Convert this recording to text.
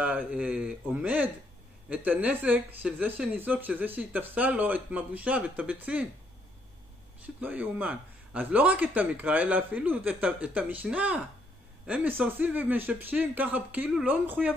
עומד את הנזק של זה שניזוק, של זה שהיא תפסה לו את מבושיו, את הביצים. פשוט לא יאומן. אז לא רק את המקרא, אלא אפילו את המשנה. הם מסרסים ומשבשים ככה, כאילו לא מחויבים.